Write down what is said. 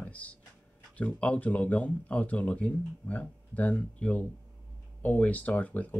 To auto log on, auto login, well, then you'll always start with